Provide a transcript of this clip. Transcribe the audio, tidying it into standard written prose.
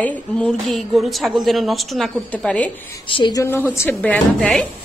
মুরগি, গরু, ছাগল যেন নষ্ট না করতে পারে সেই জন্য হচ্ছে বেড়া দেয়।